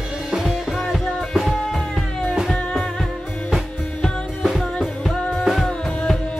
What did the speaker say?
सुनेहा जपे मैं तन मन।